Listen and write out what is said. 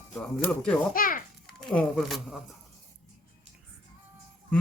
자, 한번 열어볼게요. 그래, 그래. 알았다.